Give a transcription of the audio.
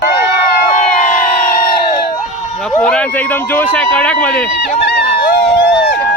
पोरांचा एकदम जोश आहे कडक मध्ये.